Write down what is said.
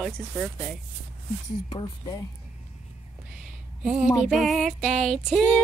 It's his birthday. It's his birthday. Happy birthday to